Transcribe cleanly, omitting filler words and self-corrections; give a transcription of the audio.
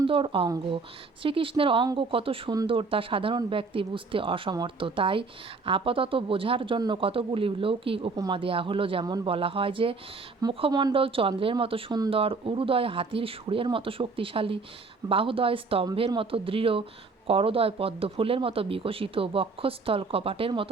সুন্দর অঙ্গ। শ্রীকৃষ্ণের অঙ্গ কত সুন্দর তা সাধারণ ব্যক্তি বুঝতে অসমর্থ। তাই আপাতত বোঝার জন্য কতগুলি লৌকিক উপমা দেয়া হলো। যেমন বলা হয় যে মুখমণ্ডল চন্দ্রের মতো সুন্দর, উরুদয় হাতির সুরের মতো শক্তিশালী, বাহুদয় স্তম্ভের মতো দৃঢ়, করদয় পদ্মফুলের মতো বিকশিত, বক্ষস্থল কপাটের মতো।